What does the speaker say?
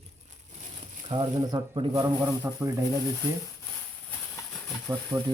খাওয়ার জন্য চটপটি, গরম গরম চটপটি ঢাইলা দিচ্ছি। চটপটি।